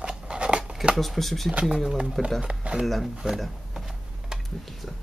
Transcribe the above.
Que é para eles depois substituírem a lâmpada. A lâmpada. Aqui está.